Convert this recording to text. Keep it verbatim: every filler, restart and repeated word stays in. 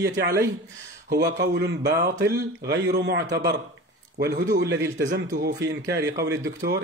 عليه هو قول باطل غير معتبر. والهدوء الذي التزمته في إنكار قول الدكتور.